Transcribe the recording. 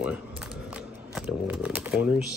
Don't want to ruin the corners.